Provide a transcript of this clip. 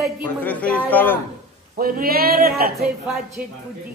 Păi trebuie să instalăm. Păi nu e arătat. Să-i face cu.